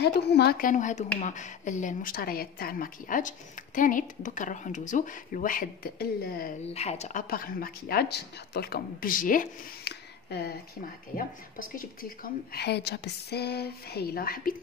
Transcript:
هادو هما المشتريات تاع المكياج. تاني دوكا نروحو نجوزو لواحد الحاجة à part المكياج، نحطو لكم بجيه كيما هكايا، parce que جبت لكم حاجة بزاف هايلة حبيت.